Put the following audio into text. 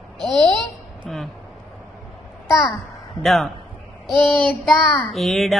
ఏ త. డ. ఏద. ఏడ.